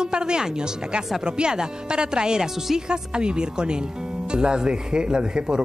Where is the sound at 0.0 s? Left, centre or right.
Right.